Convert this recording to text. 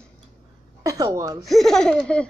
والو.